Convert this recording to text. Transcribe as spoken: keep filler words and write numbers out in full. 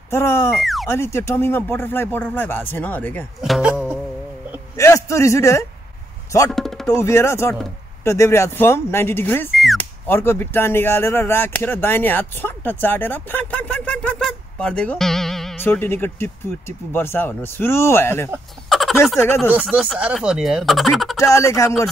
तर अलि त्यो टमीमा बटरफ्लाई बटरफ्लाई भएको छैन अरे क्या। यस्तो रिस उठ्यो है, चट्ट उभिएर चट्ट देब्रे हात form ninety degrees, अर्को बिट्टा निकालेर राखेर दाहिने हात छट्ट चाटेर फाट फाट फाट फाट फाट फाट पारिदिएको, सोल्टिनीको टिप्पु टिप्पु वर्षा भनेर सुरु भइहाल्यो। त्यस्तो क्या दोस्त। दोस्त दोस्त साह्रो फनी यार। बिट्टाले काम गर्छ।